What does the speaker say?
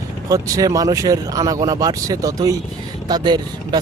হচ্ছে, মানুষের আনাগোনা বাড়ছে, ততই তাদের।